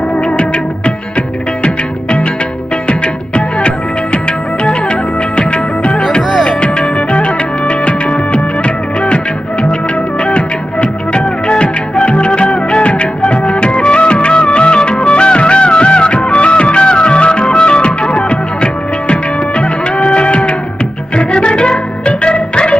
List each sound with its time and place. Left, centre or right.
1.6 s music: left
10.2 s music of bollywood: left
16.3 s music: left